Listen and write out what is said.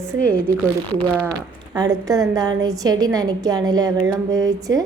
എഴുതി കൊടുക്കുക. അടുത്തതെന്താണ്? ചെടി നനയ്ക്കുകയാണ് അല്ലേ, വെള്ളം ഉപയോഗിച്ച്.